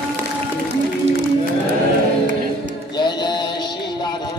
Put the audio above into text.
Jai Jai Shri Radhe.